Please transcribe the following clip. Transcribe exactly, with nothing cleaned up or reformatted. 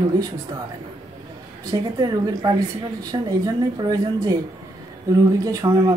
রোগী সুস্থ হবে না। সেক্ষেত্রে রোগীর পার্টিসিপেশন এই জন্যই প্রয়োজন যে রুগীকে সময়।